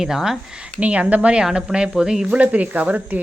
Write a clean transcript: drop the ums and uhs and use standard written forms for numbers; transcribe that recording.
தான். நீங்கள் அந்த மாதிரி அனுப்புனே போதும். இவ்வளோ பெரிய கவர்.